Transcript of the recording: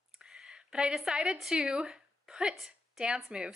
But I decided to put dance moves.